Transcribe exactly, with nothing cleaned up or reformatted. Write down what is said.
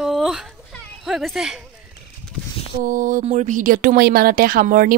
হৈ গৈছে। ত' মোৰ ভিডিঅ'টো মই ইমানতে সামৰণি।